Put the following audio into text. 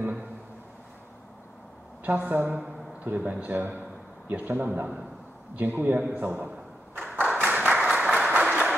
Czasem, który będzie jeszcze nam dany. Dziękuję za uwagę.